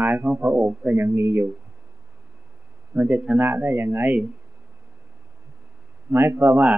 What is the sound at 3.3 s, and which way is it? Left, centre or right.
Speech, right.